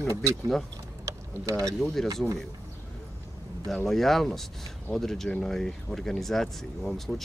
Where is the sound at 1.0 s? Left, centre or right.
Right.